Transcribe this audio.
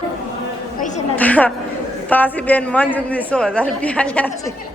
તાસી બેન મનસુખજી 100,000 રૂપિયા આલ્યા છે.